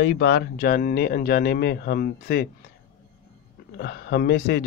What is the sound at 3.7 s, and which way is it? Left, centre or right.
Speech, left.